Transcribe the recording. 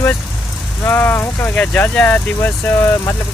દિવસ શું કહેવાય કે જાજા દિવસ મતલબ.